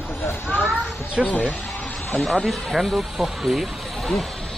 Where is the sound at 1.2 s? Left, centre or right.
Centre.